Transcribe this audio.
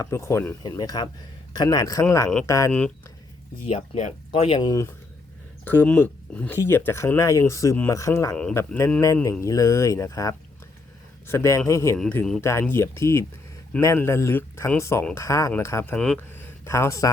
ทุกคนเห็นไหมครับ ขนาดข้างหลังการ เหยียบเนี่ยก็ยัง คือหมึกที่เหยียบจากข้างหน้ายังซึมมาข้างหลังแบบแน่น ๆ อย่างนี้เลยนะครับ แสดงให้เห็นถึงการเหยียบที่แน่นและลึกทั้งสองข้างนะครับ ทั้งเท้าซ้าย